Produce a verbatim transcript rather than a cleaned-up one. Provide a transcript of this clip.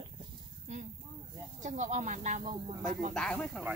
ចឹងងាប់អស់មួយដើមបង បីបួនដើមហ្នឹងក្នុង។